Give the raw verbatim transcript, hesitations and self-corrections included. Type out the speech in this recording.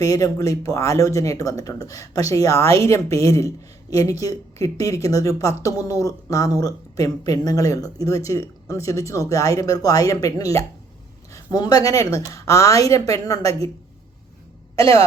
പേരെങ്കിലും ഇപ്പോൾ ആലോചനയായിട്ട് വന്നിട്ടുണ്ട്. പക്ഷേ ഈ ആയിരം പേരിൽ എനിക്ക് കിട്ടിയിരിക്കുന്നത് ഒരു പത്ത് മുന്നൂറ് നാനൂറ് പെ പെണ്ണുങ്ങളേ ഉള്ളൂ. ഇത് വെച്ച് ഒന്ന് ചിന്തിച്ച് നോക്കുക, ആയിരം പേർക്കും ആയിരം പെണ്ണില്ല. മുമ്പ് എങ്ങനെയായിരുന്നു? ആയിരം പെണ്ണുണ്ടെങ്കിൽ അല്ലേ?